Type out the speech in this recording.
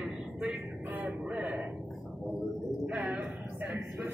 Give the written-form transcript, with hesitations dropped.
State of law has existed.